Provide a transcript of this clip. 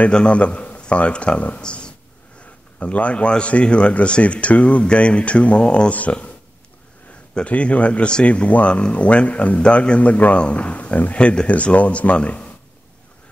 Another 5 talents. And likewise he who had received 2 gained 2 more also. But he who had received 1 went and dug in the ground and hid his Lord's money.